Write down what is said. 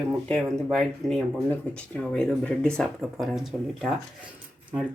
முட்டையை வந்து பாயில் பண்ணி என் பொண்ணுக்கு வச்சுட்டு அவள் ஏதோ ப்ரெட்டு சாப்பிட போகிறேன்னு சொல்லிட்டா. அடுத்து.